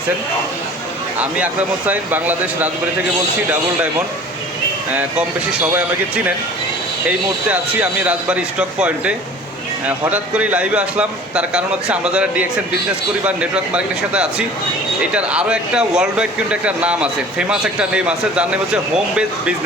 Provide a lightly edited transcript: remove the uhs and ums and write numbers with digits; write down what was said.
আমি আকরাম হোসাইন, বাংলাদেশ রাজবাড়ি থেকে বলছি, ডাবল ডায়মন্ড। কম বেশি সবাই আমাকে চিনেন। এই মুহূর্তে আছি আমি রাজবাড়ি স্টক পয়েন্টে। হঠাৎ করেই লাইভে আসলাম, তার কারণ হচ্ছে আমরা যারা ডিএক্সএন বিজনেস করি বা নেটওয়ার্ক মার্কেটিংয়ের সাথে আছি, এটার আরও একটা ওয়ার্ল্ড ওয়াইড কিন্তু একটা নাম আছে, ফেমাস একটা নেম আছে, যার নাম হচ্ছে home base business.